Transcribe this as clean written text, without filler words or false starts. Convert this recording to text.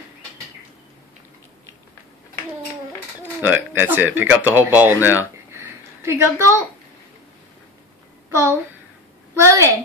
Look, that's it. Pick up the whole bowl now. Pick up the whole bowl. Logan.